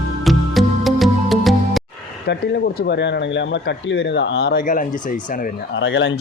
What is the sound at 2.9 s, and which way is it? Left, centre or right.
Speech, left.